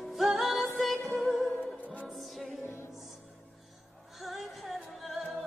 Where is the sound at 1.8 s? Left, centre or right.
Left.